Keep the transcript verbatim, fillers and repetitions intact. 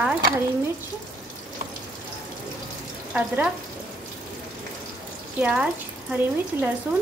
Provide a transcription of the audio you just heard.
प्याज, हरी मिर्च, अदरक, प्याज, हरी मिर्च, लहसुन।